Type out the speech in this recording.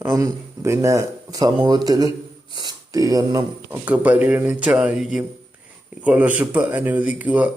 പിന്നെ സമൂഹത്തിൽ സ്ഥിരീകരണം ഒക്കെ പരിഗണിച്ചായിരിക്കും സ്കോളർഷിപ്പ് അനുവദിക്കുക.